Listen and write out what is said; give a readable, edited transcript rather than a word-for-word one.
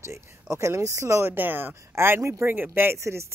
Okay, let me slow it down. All right, let me bring it back to this.